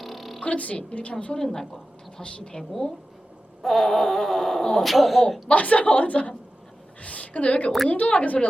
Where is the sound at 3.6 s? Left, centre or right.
Centre.